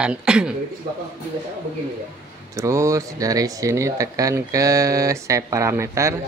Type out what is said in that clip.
Terus dari sini tekan ke save parameter.